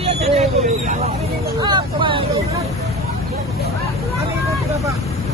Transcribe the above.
Apa itu?